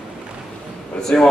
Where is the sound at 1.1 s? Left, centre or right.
Left.